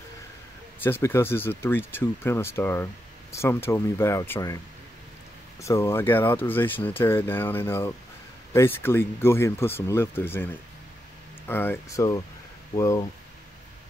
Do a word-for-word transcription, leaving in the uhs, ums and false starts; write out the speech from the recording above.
Just because it's a three two Pentastar, some told me valve train. So I got authorization to tear it down and uh, basically go ahead and put some lifters in it. All right, so, well,